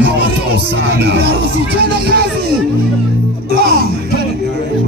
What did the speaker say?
Moto sana. Harusi, twende kazi. Ah.